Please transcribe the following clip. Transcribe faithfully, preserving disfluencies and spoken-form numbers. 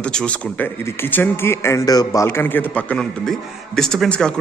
చూసుకుంటే ఇది కిచెన్ కి అండ్ బాల్కనీకి అయితే పక్కన ఉంటుంది. డిస్టర్బెన్స్ కాకుండా.